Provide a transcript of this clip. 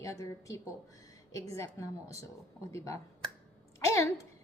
Other people except namo. So, o, di ba? And